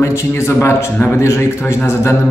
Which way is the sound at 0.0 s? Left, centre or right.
Left.